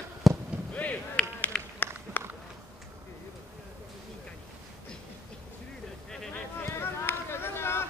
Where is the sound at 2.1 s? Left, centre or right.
Left.